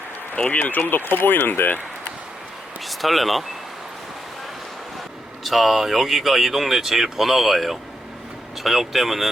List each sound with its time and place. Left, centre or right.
0.3 s speech: left
2.8 s speech: centre
5.4 s speech: centre